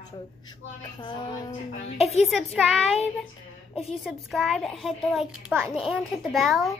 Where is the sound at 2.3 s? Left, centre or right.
Centre.